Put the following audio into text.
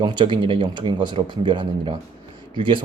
영적인 일은 영적인 것으로 분별하느니라. 육에.